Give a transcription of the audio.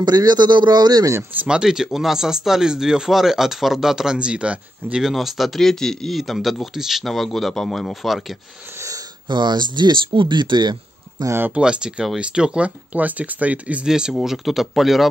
Привет и доброго времени! Смотрите, у нас остались две фары от Форда Транзита. 93 и там до 2000 года, по-моему, фарки. Здесь убитые пластиковые стекла. Пластик стоит. И здесь его уже кто-то полировал.